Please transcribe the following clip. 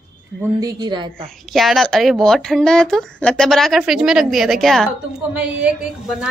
बूंदी की रायता। क्या डाल, अरे बहुत ठंडा है तो लगता है बनाकर फ्रिज में रख दिया था क्या? तुमको मैं एक एक बना।